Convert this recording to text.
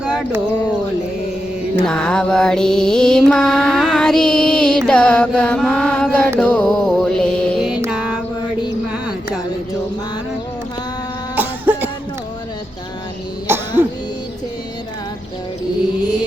ડોલે. નાવડી મારી ડગમગ ડોલે. નાવડીમાં ચાલજો મારો હાથ, નોરતાની આવી છે રાતડી.